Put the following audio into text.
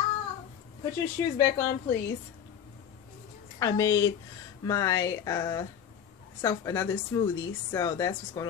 Put your shoes back on, please. I made my self another smoothie, so that's what's going